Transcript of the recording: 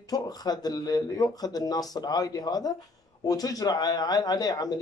يؤخذ النص العائلي هذا وتجرى عليه.